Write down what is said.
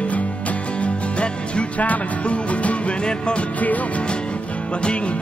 That two-timing fool was moving in for the kill, but he can.